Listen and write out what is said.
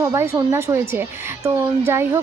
সবাই সন্ন্যাস হয়েছে। তো যাই হোক।